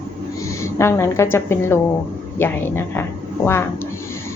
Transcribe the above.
นอกนั้นก็จะเป็นโลใหญ่นะคะ ว่าง